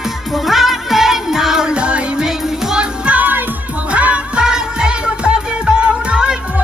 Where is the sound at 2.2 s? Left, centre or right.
Centre.